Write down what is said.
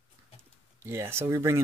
Yeah, so we bring in